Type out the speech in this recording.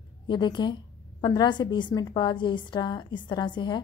ये देखें 15 से 20 मिनट बाद ये इस तरह से है।